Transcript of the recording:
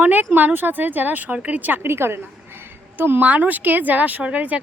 অনেক মানুষ আছে যারা সরকারি চাকরি করে না, তো মানুষকে যারা সরকারি চাকরি।